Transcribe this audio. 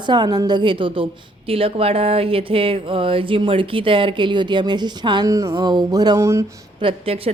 आनंद घेत होतो. तिलकवाडा येथे जी मडकी तयार केली होती आम्ही, अशी छान उभं राहून प्रत्यक्ष.